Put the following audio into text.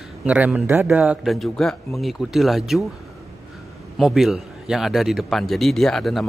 Ngerem mendadak dan juga mengikuti laju mobil yang ada di depan. Jadi dia ada namanya.